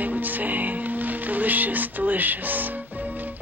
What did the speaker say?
They would say, delicious, delicious.